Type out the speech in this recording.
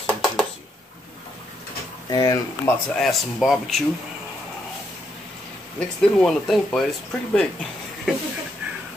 And juicy. And I'm about to add some barbecue. Looks little on the thing, but it's pretty big.